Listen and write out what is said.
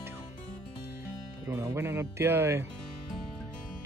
Pero una buena cantidad de